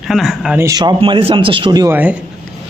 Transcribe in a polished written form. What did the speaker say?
हा ना. आणि शॉपमध्येच आमचा स्टुडिओ आहे.